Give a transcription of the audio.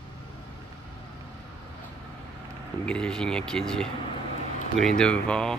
Igrejinha aqui de Grindelwald.